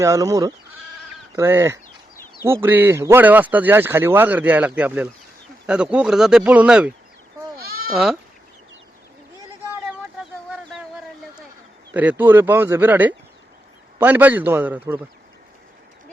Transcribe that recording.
आलो मोर तर हे कोकरी गोड्या वाजता ज्या खाली वाघर द्यायला लागते आपल्याला, नाही तर कोकरं जाते पळून नाही. हो. हा. गेले गाड्या मोटराचं वरडा वरडल्या काय? तर हे तोरे पाहुणचं बिराडे पाणी पाहिजे तुम्हाला जरा थोडंफार.